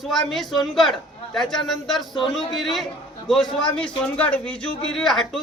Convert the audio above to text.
गोस्वामी सोनगड, त्याच्यानंतर सोनुगिरी गोस्वामी सोनगड, विजूगिरी हाटू.